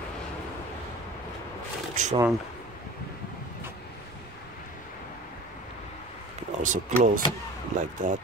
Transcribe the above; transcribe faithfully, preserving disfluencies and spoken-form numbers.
Trunk. You can also close like that.